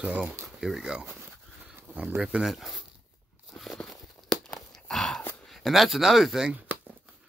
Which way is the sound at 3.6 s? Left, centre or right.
Centre.